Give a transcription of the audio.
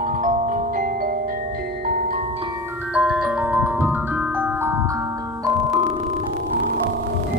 (no speech)